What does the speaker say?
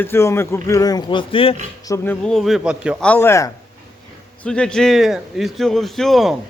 Для цього ми купіруємо хвости, щоб не було випадків. Але, судячи із цього всього,